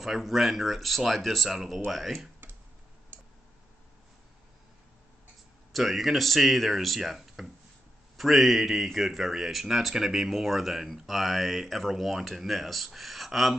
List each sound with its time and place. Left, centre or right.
0.0 s speech: centre
1.5 s speech: centre
2.4 s finger snapping: right
3.1 s tick: right
5.7 s speech: centre